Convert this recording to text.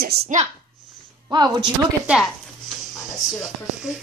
No! Wow, would you look at that? That stood up perfectly.